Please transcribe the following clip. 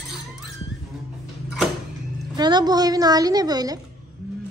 Rana, bu evin hali ne böyle?